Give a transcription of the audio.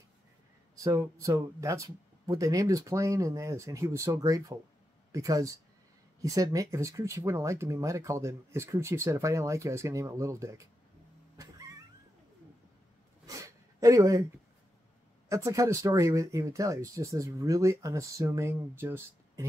So that's what they named his plane, and he was so grateful because he said if his crew chief wouldn't have liked him, he might have called him. His crew chief said, if I didn't like you, I was going to name it Little Dick. Anyway, that's the kind of story he would tell. He was just this really unassuming, just, and